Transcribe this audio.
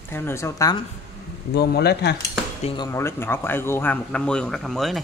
Theo N68 vô mỏ led ha, tiên con mỏ led nhỏ của Aigo ha, 150 còn rất là mới này.